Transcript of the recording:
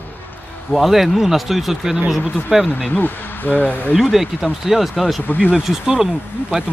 О, але, ну, на 100% я не можу бути впевнений. Ну, люди, які там стояли, сказали, що побігли в цю сторону, ну, поэтому.